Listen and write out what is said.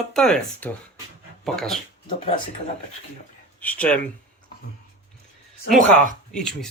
To jest tu? Pokaż. Do prasy kanapeczki robię. Z czym? Mucha! Idź mi.